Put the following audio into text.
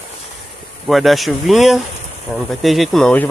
Guarda-chuvinha. Não vai ter jeito não, hoje.